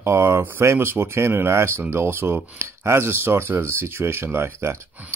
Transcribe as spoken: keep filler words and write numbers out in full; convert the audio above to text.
Our famous volcano in Iceland also has started as a situation like that.